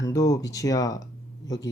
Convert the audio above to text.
안도 미치야 여기.